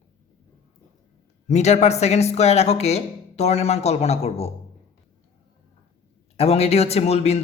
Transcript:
Metre per second square এককে ত্বরণের মান কল্পনা করব এবং এটি হচ্ছে মূল বিন্দু।